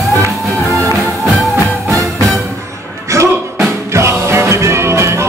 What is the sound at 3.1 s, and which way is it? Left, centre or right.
Music, right.